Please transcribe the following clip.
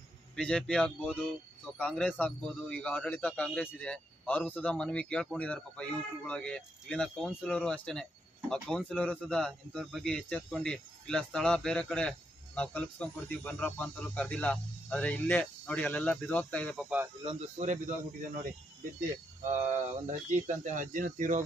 BJP ಆಗ್ಬೋದು, so Congress ಆಗ್ಬೋದು, ಈಗ ಆಡಳಿತ ಕಾಂಗ್ರೆಸ್ ಇದೆ, ಅವ್ರಿಗೂ ಸುಧಾ ಮನವಿ ಕೇಳ್ಕೊಂಡಿದ್ದಾರೆ ಪಾಪ ಯುವಕರುಗಳಿಗೆ. ಇಲ್ಲಿನ ಕೌನ್ಸಿಲರು ಅಷ್ಟೇನೆ, ಆ ಕೌನ್ಸಿಲರು ಸುಧಾ ಇಂಥವ್ರ ಬಗ್ಗೆ ಎಚ್ಚೆತ್ಕೊಂಡು ಇಲ್ಲ ಸ್ಥಳ ಬೇರೆ ಕಡೆ ನಾವು ಕಲ್ಪಿಸ್ಕೊಂಡು ಕೊಡ್ತೀವಿ ಬನ್ರಪ್ಪ ಅಂತಲೂ ಕರೆದಿಲ್ಲ. ಆದರೆ ಇಲ್ಲೇ ನೋಡಿ ಅಲ್ಲೆಲ್ಲ ಬಿದೋಗ್ತಾ ಇದೆ ಪಾಪ. ಇಲ್ಲೊಂದು ಸೂರ್ಯ ಬಿದೋಗ್ಬಿಟ್ಟಿದೆ ನೋಡಿ, ಬಿದ್ದಿ ಒಂದು ಅಜ್ಜಿ ಇತ್ತಂತೆ, ಅಜ್ಜಿನೂ ತೀರೋಗ್.